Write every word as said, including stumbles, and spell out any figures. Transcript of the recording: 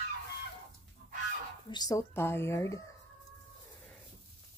We're so tired.